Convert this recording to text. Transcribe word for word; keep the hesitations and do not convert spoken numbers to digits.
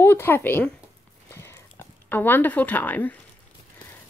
All having a wonderful time.